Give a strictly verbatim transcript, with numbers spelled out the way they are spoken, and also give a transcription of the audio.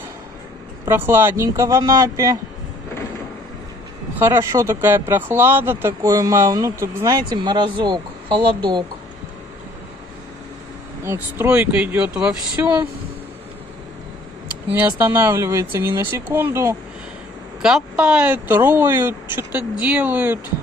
Прохладненько в Анапе. Хорошо такая прохлада, такой, ну, так знаете, морозок, холодок. Вот стройка идет вовсю. Не останавливается ни на секунду. Копают, роют, что-то делают.